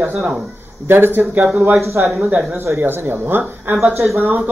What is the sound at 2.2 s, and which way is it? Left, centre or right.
Speech, centre.